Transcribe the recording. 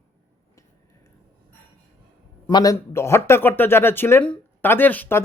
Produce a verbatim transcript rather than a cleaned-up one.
মানে হর্তাকর্তা যারা ছিলেন তাদের তাদের।